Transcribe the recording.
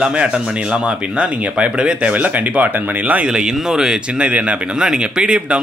எல்லாமே அட்டன் பண்ணிடலாமா அப்படின்னா நீங்கள் பயப்படவே தேவையில்லை, கண்டிப்பாக அட்டன் பண்ணிடலாம். இதில் இன்னொரு சின்ன இது என்ன அப்படின்னா, நீங்கள் பிடிஎஃப்.